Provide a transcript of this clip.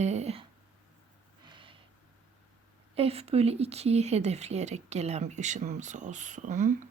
F bölü 2'yi hedefleyerek gelen bir ışınımız olsun.